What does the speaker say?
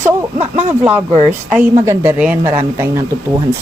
So, mga vloggers ay maganda rin. Marami tayong natutuhan.